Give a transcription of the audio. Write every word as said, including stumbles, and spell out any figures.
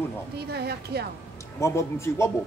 吼。你太遐巧。我无，毋是，我无。